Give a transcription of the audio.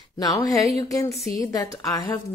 Now here you can see that I have